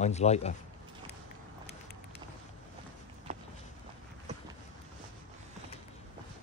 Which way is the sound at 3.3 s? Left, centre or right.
Centre.